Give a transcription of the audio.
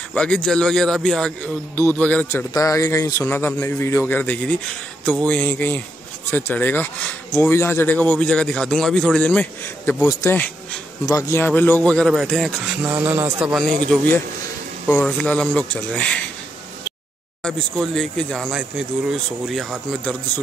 बाकी जल वगैरह भी दूध वगैरह चढ़ता है आगे कहीं, सुना था हमने भी, वीडियो वगैरह देखी थी, तो वो यहीं कहीं से चढ़ेगा। वो भी जहाँ चढ़ेगा वो भी जगह दिखा दूंगा अभी थोड़ी देर में जब पहुँचते हैं। बाकी यहाँ पे लोग वगैरह बैठे हैं, खाना वाना नाश्ता पानी जो भी है, और फिलहाल हम लोग चल रहे हैं। अब इसको लेके जाना इतनी दूर, सो रही है, हाथ में दर्द।